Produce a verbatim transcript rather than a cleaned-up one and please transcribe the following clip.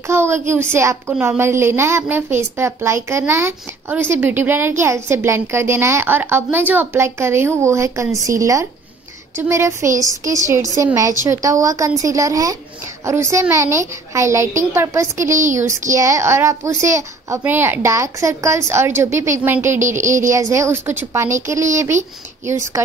देखा होगा कि उसे आपको नॉर्मली लेना है, अपने फेस पर अप्लाई करना है और उसे ब्यूटी ब्लेंडर की हेल्प से ब्लेंड कर देना है। और अब मैं जो अप्लाई कर रही हूँ वो है कंसीलर, जो मेरे फेस के शेड से मैच होता हुआ कंसीलर है और उसे मैंने हाईलाइटिंग पर्पस के लिए यूज़ किया है। और आप उसे अपने डार्क सर्कल्स और जो भी पिगमेंटेड एरियाज़ है उसको छुपाने के लिए भी यूज़ कर।